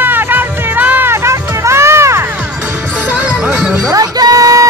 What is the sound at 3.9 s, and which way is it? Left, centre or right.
Music, right.